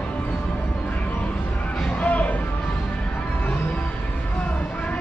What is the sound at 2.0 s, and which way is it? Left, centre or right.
Music, left.